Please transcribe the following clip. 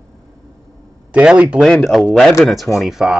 Daley Blind, 11 of 25.